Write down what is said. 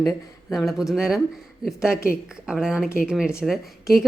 നമ്മളെ പുതുനേരം റിഫ്ത കേക്ക്, അവിടെ നിന്നാണ് കേക്ക് മേടിച്ചത്. കേക്ക്.